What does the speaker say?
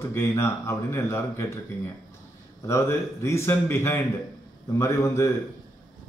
கெயினா அப்படின்னு எல்லாரும் கேட்டிருக்கீங்க. அதாவது ரீசன் பிஹைண்ட் இந்த மாதிரி வந்து.